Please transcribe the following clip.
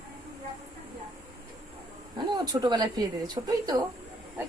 মানে ও ছোটবেলায় ফিরে দেবে, ছোটই তো।